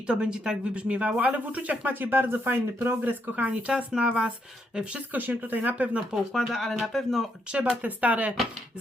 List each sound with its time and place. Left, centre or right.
0.1 s speech: right
3.5 s speech: centre
5.1 s speech: right
6.3 s speech: centre
7.8 s speech: right